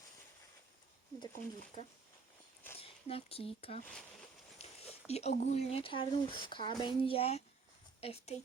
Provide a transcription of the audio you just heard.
Ma taką dziurkę. Na kijka. I ogólnie czarnuszka będzie w tej.